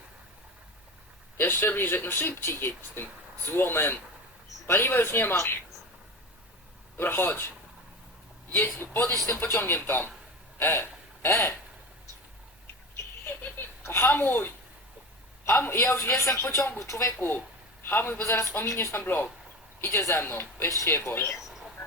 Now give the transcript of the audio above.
Jeszcze bliżej, no szybciej jedź z tym złomem. Paliwa już nie ma. Dobra, chodź. Jedź, podjedź tym pociągiem tam. E, e. Hamuj! Hamuj, ja już jestem w pociągu, człowieku. Hamuj, bo zaraz ominiesz tam blok. Idzie ze mną, weź się boję.